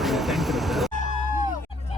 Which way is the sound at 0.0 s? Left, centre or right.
Centre.